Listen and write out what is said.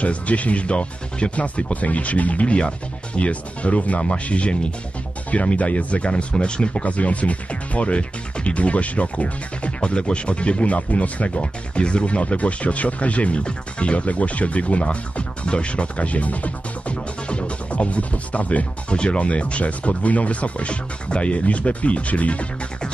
Przez 10 do 15 potęgi, czyli biliard, jest równa masie Ziemi. Piramida jest zegarem słonecznym pokazującym pory i długość roku. Odległość od bieguna północnego jest równa odległości od środka Ziemi i odległości od bieguna do środka Ziemi. Obwód podstawy podzielony przez podwójną wysokość daje liczbę pi, czyli